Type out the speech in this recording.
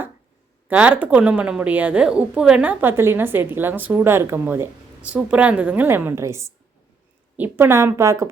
காரத்துக்கு ஒன்றும் பண்ண முடியாது. உப்பு வேணால் பத்தலினா சேர்த்திக்கலாங்க சூடாக இருக்கும் போதே. சூப்பராக இருந்ததுங்க லெமன் ரைஸ். இப்போ நாம் பார்க்க.